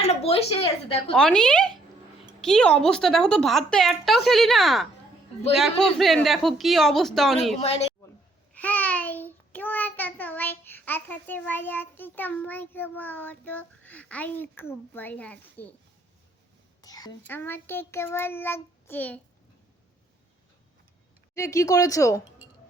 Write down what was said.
বসে গেছে দেখো। অনি, কি অবস্থা দেখো তো, ভাত তো একটাও খেলি না। দেখো ফ্রেন্ড, দেখো কি অবস্থা অনির। হ্যাঁ, কেমন আছো সবাই? আশাতে ভালো আছি, তোমার কেমন আছো? আমি খুব ভালো আছি। আমাকে কেমন লাগছে? কি করেছো?